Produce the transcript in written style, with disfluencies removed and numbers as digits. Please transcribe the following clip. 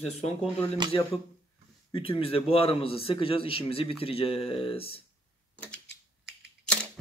Son kontrolümüzü yapıp ütümüzde buharımızı sıkacağız, işimizi bitireceğiz.